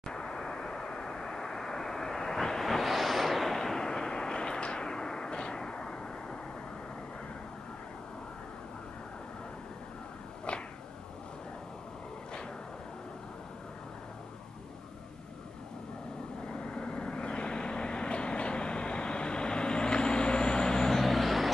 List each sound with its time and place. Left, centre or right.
0.1 s vehicle: centre
3.5 s artillery fire: centre
16.4 s vehicle: left
21.0 s vehicle: centre